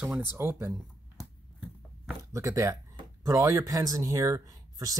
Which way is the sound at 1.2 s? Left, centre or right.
Centre.